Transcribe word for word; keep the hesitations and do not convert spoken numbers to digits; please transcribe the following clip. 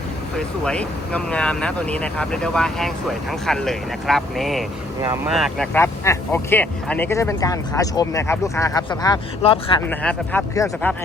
สวยๆ งามๆนะตัวนี้นะครับเรียกได้ว่าแห้งสวยทั้งคันเลยนะครับนี่งามมากนะครับอ่ะโอเค อันนี้ก็จะเป็นการพาชมนะครับ ลูกค้าครับสภาพรอบคันนะฮะสภาพเครื่องสภาพ